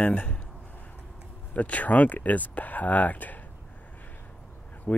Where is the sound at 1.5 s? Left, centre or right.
Left.